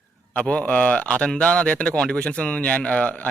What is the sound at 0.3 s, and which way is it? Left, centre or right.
Speech, left.